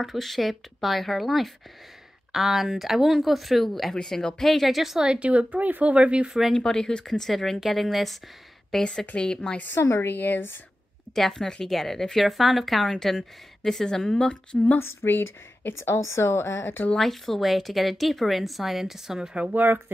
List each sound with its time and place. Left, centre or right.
0.0 s speech: centre
3.9 s a woman's voice: centre
4.5 s speech: centre
5.0 s speech: right
6.5 s a woman's voice: centre
9.8 s a woman's voice: left
10.1 s a woman's voice: left
11.1 s a woman's voice: centre
14.8 s a woman's voice: left
15.9 s a woman's voice: left
17.0 s speech: centre
19.5 s speech: right